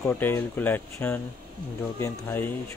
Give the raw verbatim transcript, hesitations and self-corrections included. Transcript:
कोटेल collection जो कि इंतहाई।